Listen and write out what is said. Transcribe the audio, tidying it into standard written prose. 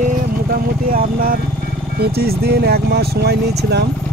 মোটামুটি আপনার 25 দিন এক মাস সময় নিয়েছিলাম।